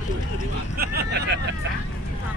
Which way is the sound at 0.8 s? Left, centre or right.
Right.